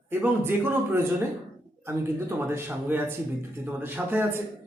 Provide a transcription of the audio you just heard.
এবং যে কোনো প্রয়োজনে আমি কিন্তু তোমাদের সঙ্গে আছি, বিদ্যুতি তোমাদের সাথে আছে।